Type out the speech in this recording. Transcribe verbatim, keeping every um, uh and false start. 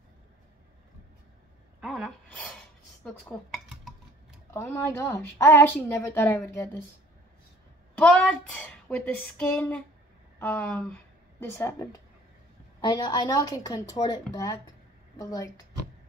I don't know. This looks cool. Oh my gosh. I actually never thought I would get this. But with the skin, um, this happened. I know, I know I can contort it back, but like,